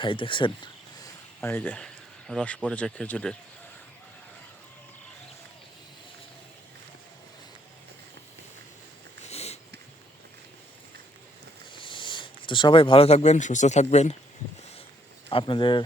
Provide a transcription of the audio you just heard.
খাই দেখছেন, আর এই যে রস পড়েছে খেজুরের। তো সবাই ভালো থাকবেন, সুস্থ থাকবেন। আপনাদের।